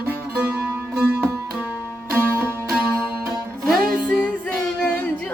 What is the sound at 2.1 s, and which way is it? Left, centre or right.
Music, right.